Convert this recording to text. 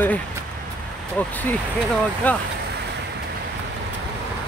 Oxígeno acá.